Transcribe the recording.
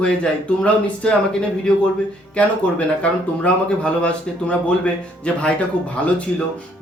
হয়ে যাই, তোমরাও নিশ্চয়ই আমাকে নিয়ে ভিডিও করবে। কেন করবে না? কারণ তোমরাও আমাকে ভালোবাসতে, তোমরা বলবে যে ভাইটা খুব ভালো ছিল।